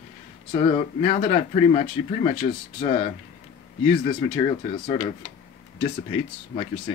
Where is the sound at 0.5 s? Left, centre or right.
Left.